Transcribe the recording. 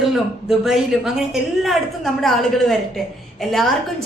ദുബായിലും അങ്ങനെ എല്ലായിടത്തും നമ്മുടെ ആളുകൾ വരട്ടെ. എല്ലാവർക്കും.